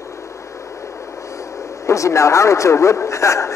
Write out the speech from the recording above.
He's in no hurry, it's all good.